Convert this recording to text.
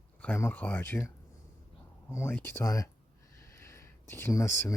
Kaymak ağacı. Ama iki tane dikilmezse.